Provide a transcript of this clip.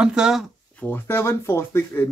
Answer 47, 46, 8.